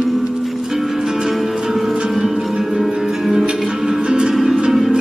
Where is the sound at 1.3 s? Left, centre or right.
Centre.